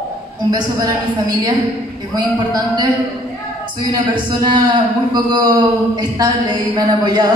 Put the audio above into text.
Un beso para mi familia, que es muy importante. Soy una persona muy poco estable y me han apoyado.